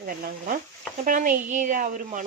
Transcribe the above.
ഇതെല്ലാം കൂടെ. അപ്പോൾ ആ നെയ്യിന്റെ ആ ഒരു മണം.